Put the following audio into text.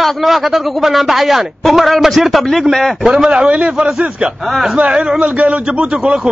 Asna waa ka dadka ku banaanbaxayaane. Umar Albashiir tabliig ma eh. War madaxweynihii Faransiiska Ismaaciil Cumar Geelle Jabuuti kula.